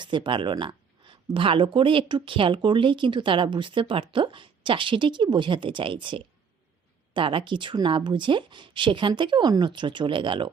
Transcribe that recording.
বুঝতে পারল না। ভালো করে একটু খেয়াল করলেই কিন্তু তারা বুঝতে পারত চাষিটি কি বোঝাতে চাইছে। তারা কিছু না বুঝে সেখান থেকে অন্যত্র চলে গেল।